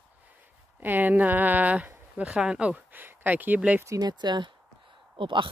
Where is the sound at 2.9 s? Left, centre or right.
Right.